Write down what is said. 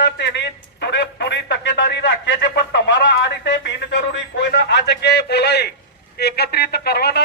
તેની પૂરેપૂરી તકેદારી રાખીએ છીએ, પણ તમારા આ રીતે બિનજરૂરી કોઈને આ જગ્યાએ બોલાવી એકત્રિત કરવાના.